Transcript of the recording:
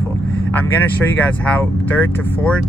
I'm gonna show you guys how third to fourth.